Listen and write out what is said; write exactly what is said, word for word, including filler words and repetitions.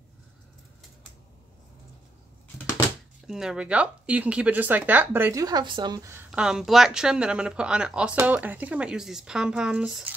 And there we go. You can keep it just like that, but I do have some um, black trim that I'm gonna put on it also, and I think I might use these pom-poms.